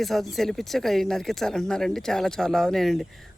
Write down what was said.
ఈ సంవత్సరం సెలిపించి నరికించాలంటున్నారండి. చాలా చాలా అవునాయండి.